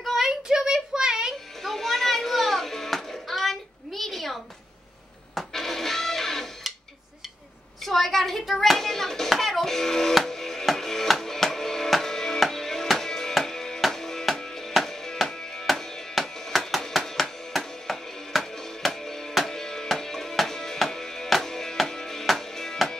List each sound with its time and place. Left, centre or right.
0.2 s a sound: centre
1.6 s music: centre
7.8 s hands: centre
10.1 s music: centre
15.6 s music: centre